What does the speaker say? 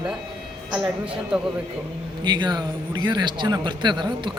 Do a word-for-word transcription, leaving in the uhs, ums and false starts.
ಅಲ್ಲಿ ಅಡ್ಮಿಷನ್ ತೊಗೋಬೇಕು. ಈಗ ಹುಡುಗಿಯರು ಎಷ್ಟು ಜನ ಬರ್ತಾ ಇದಾರೆ ಅಥವಾ?